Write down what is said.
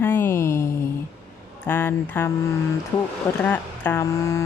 ให้การทำธุรกรรม